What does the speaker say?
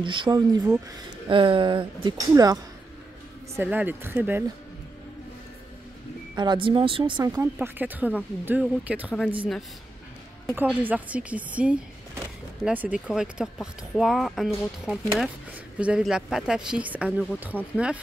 Du choix au niveau des couleurs. Celle-là, elle est très belle. Alors, dimension 50 par 80, 2,99 €. Encore des articles ici. Là, c'est des correcteurs par 3, 1,39 €. Vous avez de la pâte à fixe, 1,39 €.